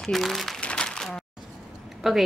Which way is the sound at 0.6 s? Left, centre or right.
Centre.